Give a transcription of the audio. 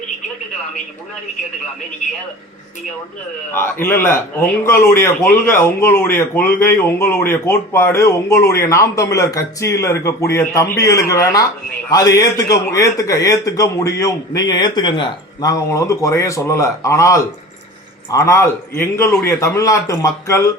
கேட்டுக்கலாமே, நீங்க முன்னாடியே கேட்டுக்கலாமே. நீங்க ஏன் நீங்க வந்து இல்ல, உங்களுடைய கொள்கை, உங்களுடைய கோட்பாடு, உங்களுடைய நாம் தமிழர் கட்சியில இருக்கக்கூடிய தம்பிகளுக்கு வேணா அது ஏத்துக்க முடியும். நீங்க ஏத்துக்கங்க, நாங்க உங்களை வந்து குறையே சொல்லல. ஆனால் எங்களுடைய தமிழ்நாட்டு மக்கள்.